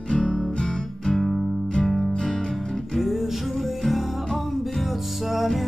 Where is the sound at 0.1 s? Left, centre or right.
Left.